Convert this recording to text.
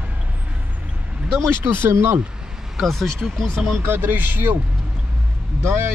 Dă-mă și tu semnal, ca să știu cum să mă încadrez și eu. De-aia.